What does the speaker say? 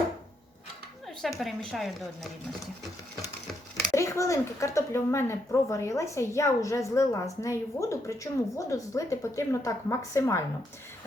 Ну і все перемішаю до однорідності. 3 хвилинки картопля в мене проварилася, я вже злила з неї воду, причому воду злити потрібно так максимально.